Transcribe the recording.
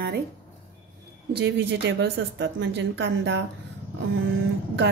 जे vegetables असतात म्हणजे कांदा,